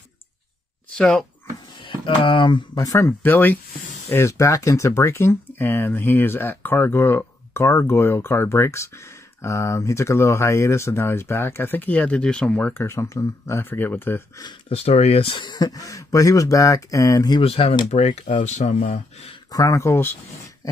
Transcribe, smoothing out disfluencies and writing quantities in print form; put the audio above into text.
So, my friend Billy is back into breaking, and he is at Gargoyle Card Breaks. He took a little hiatus, and now he's back. I think he had to do some work or something. I forget what the story is. But he was back, and he was having a break of some Chronicles.